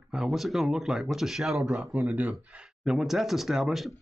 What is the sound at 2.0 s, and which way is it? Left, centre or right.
Speech, centre.